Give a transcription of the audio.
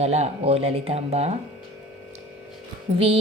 గల ఓ లలితాంబ.